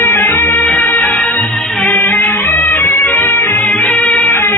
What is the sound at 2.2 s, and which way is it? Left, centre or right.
Music, left.